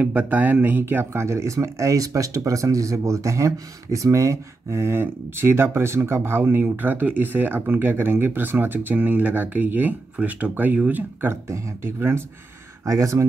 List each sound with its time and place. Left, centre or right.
0.0 s speech: right
11.4 s speech: right
12.8 s speech: right